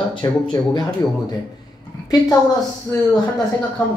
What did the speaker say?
제곱 제곱의 합이 오면 돼. 피타고라스 하나 생각하면.